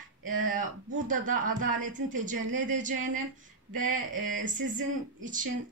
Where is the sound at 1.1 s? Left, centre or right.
Right.